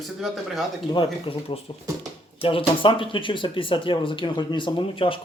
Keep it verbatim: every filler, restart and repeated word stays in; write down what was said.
п'ятдесят дев'ята бригада. Давай я покажу просто. Я вже там сам підключився, п'ятдесят євро закинув, хоч мені самому тяжко.